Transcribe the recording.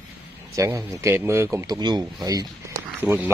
អញ្ចឹងសង្កេតមើលកុំទុកយូរហើយស្រួល។